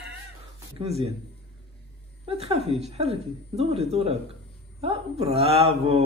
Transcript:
مزيان، ما تخافيش، حركي، دوري دوري هكا. برافو.